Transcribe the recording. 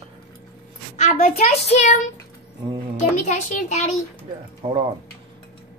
I will touch him. Can we touch him, Daddy? Yeah, hold on.